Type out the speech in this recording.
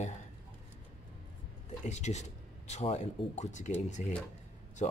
It's just tight and awkward to get into here. So